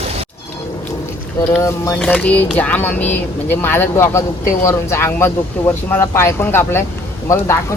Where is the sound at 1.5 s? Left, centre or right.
Centre.